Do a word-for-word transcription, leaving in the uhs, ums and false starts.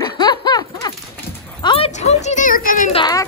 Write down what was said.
Oh, I told you they were coming back.